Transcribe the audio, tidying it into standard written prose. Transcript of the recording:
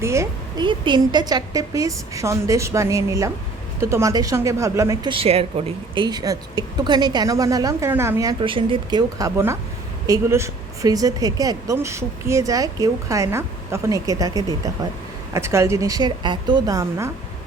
দিয়ে এই 3টে 4টে পিস সন্দেশ বানিয়ে নিলাম। তো তোমাদের সঙ্গে ভাবলাম একটু শেয়ার করি। এই একটুখানি কেন বানালাম, কারণ আমি আর প্রসেনজিৎ কেউ খাবো না। এইগুলো ফ্রিজে থেকে একদম শুকিয়ে যায়, কেউ খায় না, তখন একে তাকে দিতে হয়। আজকাল জিনিসের এত দাম না।